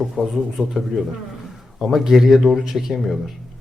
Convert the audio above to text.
Çok fazla uzatabiliyorlar. Ama geriye doğru çekemiyorlar.